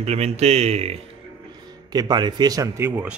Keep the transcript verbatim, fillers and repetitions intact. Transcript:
Simplemente que pareciese antiguo.